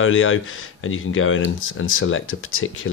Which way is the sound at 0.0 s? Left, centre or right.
Left.